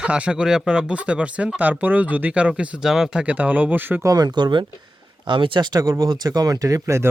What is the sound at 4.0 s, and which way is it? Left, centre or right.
Speech, right.